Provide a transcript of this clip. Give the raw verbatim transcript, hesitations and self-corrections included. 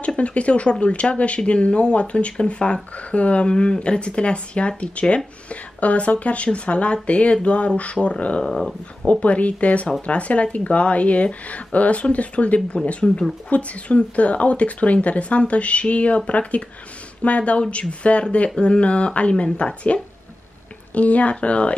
Pentru că este ușor dulceagă și din nou atunci când fac um, rețetele asiatice uh, sau chiar și în salate, doar ușor uh, opărite sau trase la tigaie, uh, sunt destul de bune, sunt dulcuțe, sunt, uh, au o textură interesantă și uh, practic mai adaugi verde în uh, alimentație. Iar uh,